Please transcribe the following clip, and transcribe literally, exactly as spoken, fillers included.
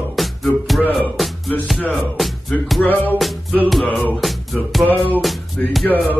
The bro, the so, the grow, the low, the bow, the yo.